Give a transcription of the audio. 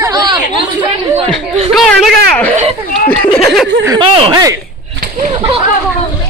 Corey, look out! Oh, hey!